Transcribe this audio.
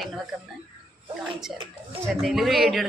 കാര്യങ്ങളൊക്കെ ഒന്ന് കാണിച്ചു തരണ്ട്. പക്ഷെ എന്തെങ്കിലും ഒരു വീഡിയോ.